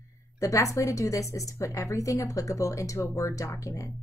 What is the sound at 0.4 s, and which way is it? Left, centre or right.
A woman's voice, left.